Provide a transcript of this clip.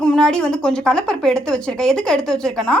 முன்னாடி வந்து கொஞ்சம் கடலப்பருப்பு எடுத்து வச்சிருக்கேன். எதுக்கு எடுத்து வச்சிருக்கேன்னா,